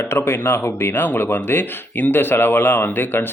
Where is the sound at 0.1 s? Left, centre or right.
Left.